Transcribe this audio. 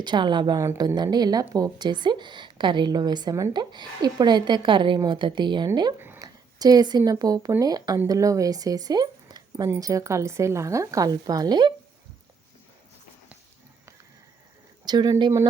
చాలా బాగుంటుందండి. ఇలా పోపు చేసి కర్రీలో వేసామంటే. ఇప్పుడైతే కర్రీ మూత తీయండి. చేసిన పోపుని అందులో వేసేసి మంచిగా కలిసేలాగా కలపాలి. చూడండి, మనం.